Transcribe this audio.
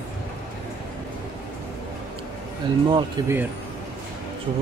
المول كبير. شوفوا.